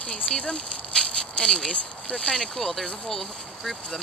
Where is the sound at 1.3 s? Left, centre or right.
Left.